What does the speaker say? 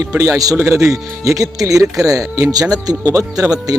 இப்படியாய் சொல்லுகிறது, எகிப்தில் இருக்கிற என் ஜனத்தின் உபத்திரவத்தை